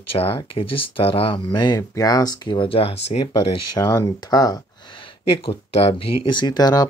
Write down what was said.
सोचा कि जिस तरह मैं प्यास की वजह से परेशान था, ये कुत्ता भी इसी तरह।